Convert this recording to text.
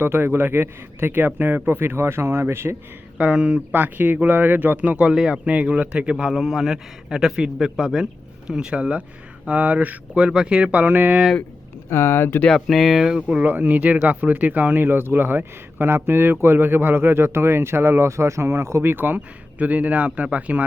তত এগুলাকে থেকে আপনি প্রফিট হওয়ার সম্ভাবনা বেশি। কারণ পাখিগুলোকে যত্ন করলেই আপনি এগুলোর থেকে ভালো মানের একটা ফিডব্যাক পাবেন ইনশাল্লাহ। আর কোয়েল পাখির পালনে যদি আপনি নিজের গাফিলতির কারণেই লসগুলো হয়, কারণ আপনি যদি কোয়েল পাখি ভালো করে যত্ন করেন ইনশাল্লাহ লস হওয়ার সম্ভাবনা খুবই কম, যদি না আপনার পাখি মারা।